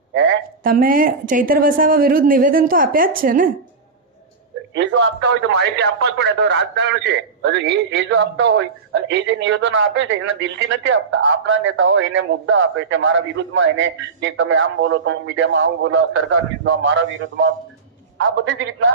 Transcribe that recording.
હે? તમે ચૈતર વસાવા વિરુદ્ધ નિવેદન તો આપ્યા જ છે ને? એ જો આપતા હોય તો માહિતી આપવા જ પડે, તો રાજકારણ છે. હજુ એ જો આપતા હોય અને એ જે નિવેદન આપે છે એના દિલથી નથી આપતા. આપણા નેતાઓ એને મુદ્દા આપે છે મારા વિરુદ્ધમાં, એને કે તમે આમ બોલો, તમે મીડિયામાં આમ બોલો, સરકાર વિરુદ્ધમાં, મારા વિરુદ્ધમાં, આ બધી જ રીતના.